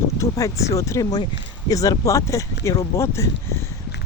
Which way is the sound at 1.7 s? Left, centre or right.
Left.